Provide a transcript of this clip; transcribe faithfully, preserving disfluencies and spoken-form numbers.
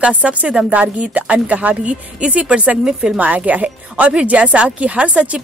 का सबसे दमदार गीत अनकहा भी इसी प्रसंग में फिल्माया गया है। और फिर जैसा कि हर सच्ची।